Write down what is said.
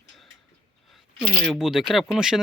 Думаю, буде крепко. Ну, ще не.